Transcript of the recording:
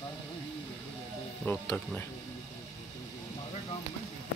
रोहतक में।